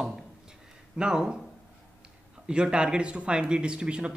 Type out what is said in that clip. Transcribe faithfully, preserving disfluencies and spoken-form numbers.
Now your target is to find the distribution of